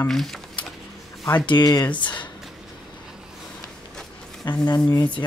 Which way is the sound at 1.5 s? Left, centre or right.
Left.